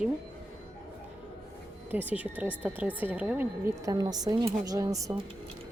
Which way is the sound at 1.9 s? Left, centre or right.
Centre.